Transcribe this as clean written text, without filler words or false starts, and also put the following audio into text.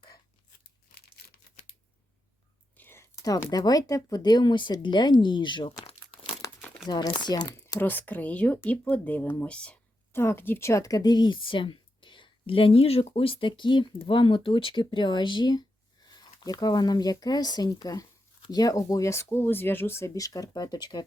Так, давайте подивимося для ніжок. Зараз я розкрию і подивимось. Так, дівчатка, дивіться. Для ніжок ось такі два моточки пряжі. Яка вона м'якесенька. Я обов'язково зв'яжу собі шкарпеточки.